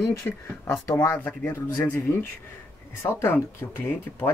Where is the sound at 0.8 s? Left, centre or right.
Left.